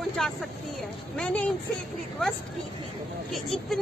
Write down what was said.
पहुंचा सकती है। मैंने इनसे एक रिक्वेस्ट की थी कि इतने।